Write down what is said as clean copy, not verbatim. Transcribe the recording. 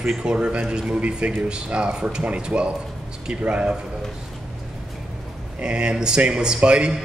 3/4 Avengers movie figures for 2012. So keep your eye out for those. And the same with Spidey.